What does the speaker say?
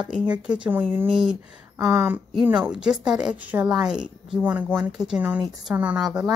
In your kitchen when you need, you know, just that extra light. You want to go in the kitchen, no need to turn on all the lights.